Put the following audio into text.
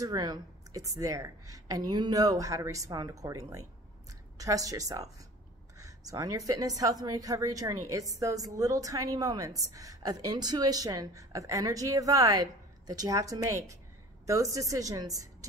A room, it's there, and you know how to respond accordingly. Trust yourself. So on your fitness, health, and recovery journey, it's those little tiny moments of intuition, of energy, of vibe that you have to make those decisions to